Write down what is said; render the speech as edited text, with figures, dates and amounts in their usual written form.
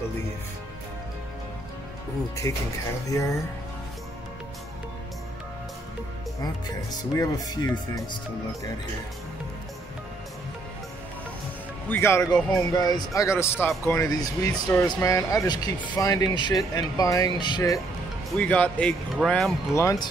Believe. Ooh, cake and caviar. Okay, so we have a few things to look at here. We gotta go home, guys. I gotta stop going to these weed stores, man. I just keep finding shit and buying shit. We got a gram blunt.